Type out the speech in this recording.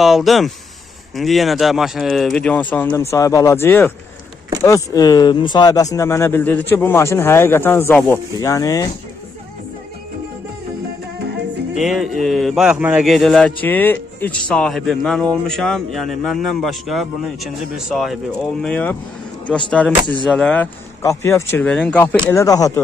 Aldım. İndi yenə də videonun sonunda müsahibə alacağıq. Öz müsahibəsində mənə bildirdi ki, bu maşın həqiqətən zavoddur. Yəni deyir, bayaq mənə qeyd elədi ki, ilk sahibi mən olmuşam. Yəni məndən başqa bunun ikinci bir sahibi olmayıb. Göstərim sizlərə. Qapıya fikir verin. Qapı elə rahat.